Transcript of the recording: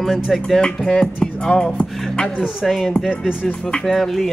And take them panties off. I just saying that this is for family.